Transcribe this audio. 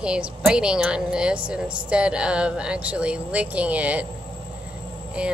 He's biting on this instead of actually licking it.